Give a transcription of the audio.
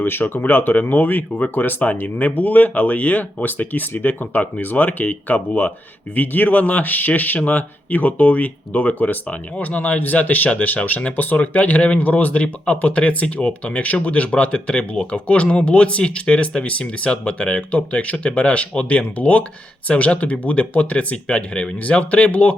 Що акумулятори нові, у використанні не були, але є ось такі сліди контактної зварки, яка була відірвана, щищена і готові до використання. Можна навіть взяти ще дешевше, не по 45 гривень в роздріб, а по 30 оптом, якщо будеш брати 3 блока. В кожному блоці 480 батарейок. Тобто, якщо ти береш один блок, це вже тобі буде по 35 гривень. Взяв 3 блоки,